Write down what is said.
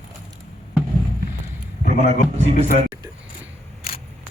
ఇప్పుడు మన గౌరవ సిపి సార్.